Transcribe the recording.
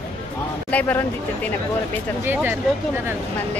ಲೈ ಬರಂದಿತ್ತೆ ಬೋರ ಬೇಜಾರು. ಮಲ್ಲೆ.